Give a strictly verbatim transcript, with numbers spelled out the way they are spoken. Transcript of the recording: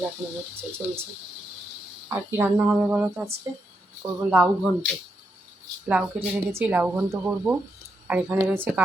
এখনও হচ্ছে, চলছে। আর কি রান্না হবে বলো তো আজকে? করবো লাউ ঘন্ট। লাউ কেটে রেখেছি, লাউ ঘন্ট করবো। আর এখানে রয়েছে।